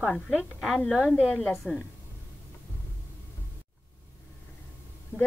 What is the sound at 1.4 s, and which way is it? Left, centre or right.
Speech, centre.